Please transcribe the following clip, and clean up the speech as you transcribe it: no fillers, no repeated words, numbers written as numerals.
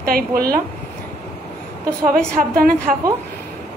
তাই বললাম। তো সবাই সাবধানে থাকো।